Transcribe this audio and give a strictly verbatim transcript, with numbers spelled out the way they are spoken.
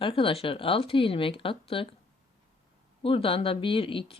Arkadaşlar altı ilmek attık. Buradan da bir, iki,